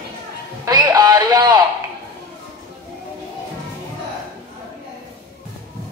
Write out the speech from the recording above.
Arya.